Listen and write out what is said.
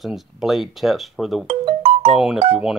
And blade tips for the bone if you want.